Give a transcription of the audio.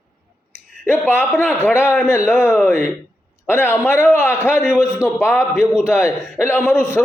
એ પાપના ઘડા અમે લઈ અને અમારો આખા દિવસનો પાપ ભેગું થાય એટલે અમારું.